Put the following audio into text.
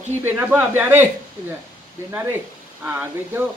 Si bin apa? Bin Arif. Bin Arif. Ha, gitu.